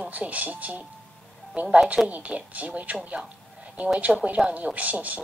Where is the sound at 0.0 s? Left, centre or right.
Right.